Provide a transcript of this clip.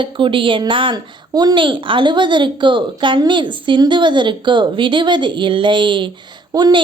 கூடிய நான் உன்னை அழுவதற்கோ கண்ணீர் சிந்துவதற்கோ விடுவது இல்லை. உன்னை.